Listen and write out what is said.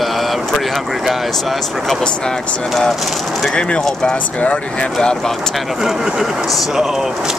I'm a pretty hungry guy, so I asked for a couple snacks, and they gave me a whole basket. I already handed out about 10 of them. So.